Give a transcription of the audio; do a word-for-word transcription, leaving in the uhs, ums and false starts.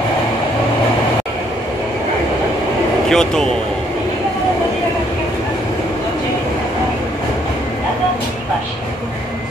Kyoto.